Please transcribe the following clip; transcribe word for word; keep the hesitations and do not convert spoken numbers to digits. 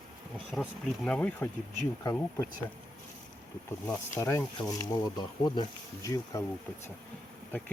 Ось розплід на виході, бджілка лупиться. Тут одна старенька, вон молода ходить, бджілка лупиться. Такий.